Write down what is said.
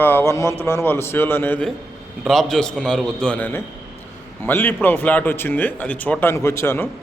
1 మంత్లోనే వాళ్ళు సేల్ అనేది డ్రాప్ చేసుకున్నారు, వద్దు అని. మళ్ళీ ఇప్పుడు ఒక ఫ్లాట్ వచ్చింది, అది చూడటానికి వచ్చాను.